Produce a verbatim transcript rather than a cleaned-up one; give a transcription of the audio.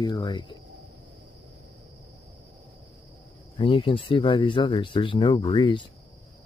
Like, I mean, you can see by these others, there's no breeze.